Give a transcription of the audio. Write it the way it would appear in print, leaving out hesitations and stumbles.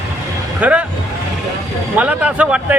खरं मला तर असं वाटतंय.